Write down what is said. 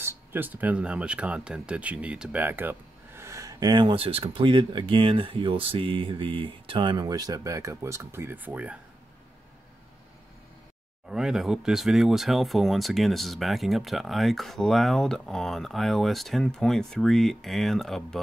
Just depends on how much content that you need to back up. And once it's completed, again, you'll see the time in which that backup was completed for you. Alright, I hope this video was helpful. Once again, this is backing up to iCloud on iOS 10.3 and above.